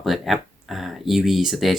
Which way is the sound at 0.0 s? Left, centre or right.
Centre.